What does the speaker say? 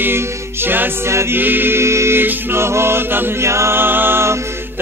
Щастя вічного там дня.